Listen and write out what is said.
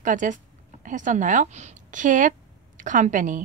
까지 했었나요? Keep company.